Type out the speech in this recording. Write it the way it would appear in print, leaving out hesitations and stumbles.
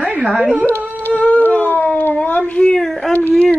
Hi, honey. Oh, I'm here. I'm here.